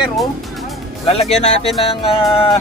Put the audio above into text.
Lalagyan natin ng